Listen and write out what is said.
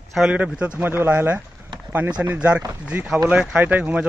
ছাগলীকেইটা ভিতৰত সোমাই যাব লাহে লাহে, পানী চানী যাৰ যি খাব লাগে খাই তাই সোমাই যাব।